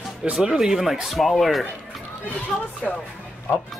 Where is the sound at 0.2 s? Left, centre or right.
Centre.